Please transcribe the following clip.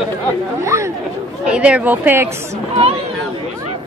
Hey there, Vulpix.